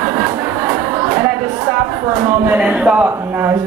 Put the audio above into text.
And I just stopped for a moment and thought, and I was